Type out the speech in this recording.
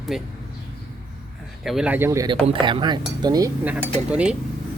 นี่ เดี๋ยวเวลายังเหลือเดี๋ยวผมแถมให้ตัวนี้นะครับ ส่วนตัวนี้